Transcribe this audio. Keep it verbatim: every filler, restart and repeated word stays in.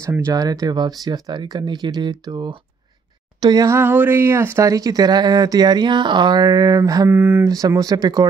हम जा रहे थे वापसी अफ्तारी करने के लिए। तो तो यहाँ हो रही है अफ्तारी की तैयारियाँ और हम समोसे पकौड़े।